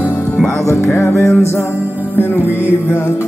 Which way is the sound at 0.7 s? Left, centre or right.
Left.